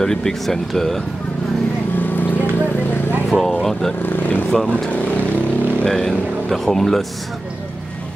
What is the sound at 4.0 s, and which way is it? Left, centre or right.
Vehicle, left.